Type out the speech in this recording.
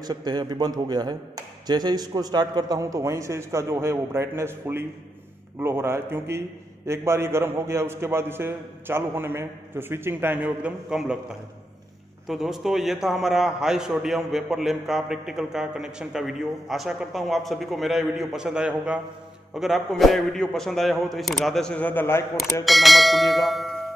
सकते हैं अभी बंद हो गया है। जैसे इसको स्टार्ट करता हूँ तो वहीं से इसका जो है वो brightness fully glow हो रहा है, क्योंकि एक बार ये गर्म हो गया उसके बाद इसे चालू होने में जो स्विचिंग टाइम है वो एकदम कम लगता है। तो दोस्तों ये था हमारा high sodium vapour lamp का प्रैक्टिकल का कनेक्शन का वीडियो। आशा करता हूँ आप सभी को मेरा ये वीडियो पसंद आया होगा। अगर आपको मेरा ये वीडियो पसंद आया हो तो इसे ज़्यादा से ज़्यादा लाइक और शेयर करना मत भूलिएगा।